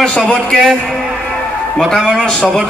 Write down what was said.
চবতকে মতা মানুহৰ চবত।